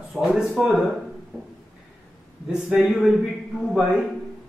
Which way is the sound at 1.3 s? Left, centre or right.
Centre.